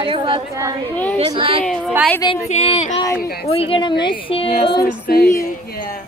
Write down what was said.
You're welcome. Good luck. Bye, Vincent. Bye. We're gonna miss you. Yeah, see you. Yeah.